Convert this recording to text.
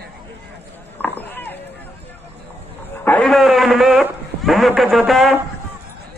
ఐదో రౌండ్ లో ఈ యొక్క జత.